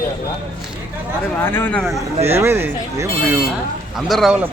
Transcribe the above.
అరే బాగానే ఉన్నారు. ఏమైంది? ఏం అందరు రావాల.